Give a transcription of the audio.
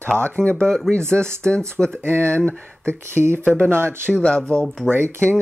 Talking about resistance within the key Fibonacci level, breaking